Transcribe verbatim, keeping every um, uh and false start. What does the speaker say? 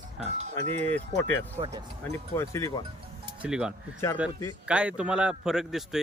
हां. आणि potash potash. आणि प- सिलिकॉन. सिलिकॉन. हे चार तर पोते. काय तुम्हाला फरक दिसतोय?